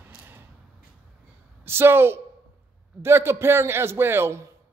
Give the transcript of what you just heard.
So they're comparing as well.